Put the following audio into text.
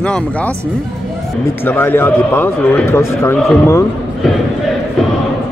Na, am Rasen. Mittlerweile auch die Basel Ultras reinkommen.